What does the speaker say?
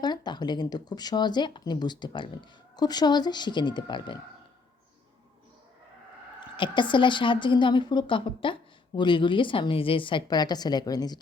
করেন তাহলে কিন্তু খুব সহজে আপনি বুঝতে পারবেন, খুব সহজে শিখে নিতে পারবেন। একটা সেলাইয়ের সাহায্যে কিন্তু আমি পুরো কাপড়টা ঘুরিয়ে ঘুরিয়ে সামনে যে সাইড পাড়াটা সেলাই করে নিয়েছি।